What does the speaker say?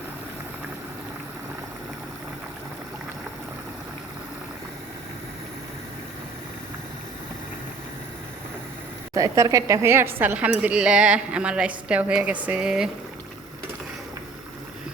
তো এই তরকারিটা হয়ে আসছে আলহামদুলিল্লাহ, আমার রাইসটাও হয়ে গেছে।